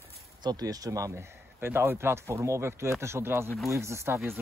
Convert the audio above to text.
Co tu jeszcze mamy? Pedały platformowe, które też od razu były w zestawie z